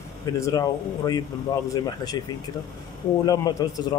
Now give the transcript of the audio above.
بنزرعه قريب من بعضه زي ما إحنا شايفين كده. ولما تعوز تزرعه.